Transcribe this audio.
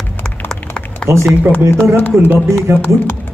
ขอเสียงปรบมือต้อนรับคุณบ๊อบบี้ครับวุ